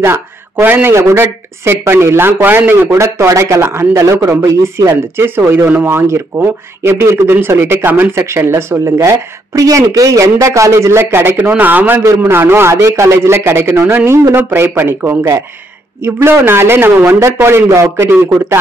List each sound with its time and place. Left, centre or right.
0.0 s speech: right
0.7 s speech: right
1.1 s speech: right
3.0 s a man's voice: right
3.9 s speech: right
4.7 s a man's voice: right
11.5 s speech: right
12.7 s a man's voice: right
17.6 s speech: right
17.9 s speech: right